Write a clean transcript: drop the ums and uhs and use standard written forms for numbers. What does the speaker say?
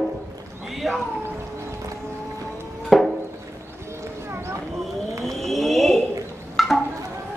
いや。お。